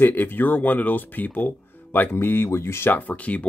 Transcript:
If you're one of those people like me where you shop for keyboards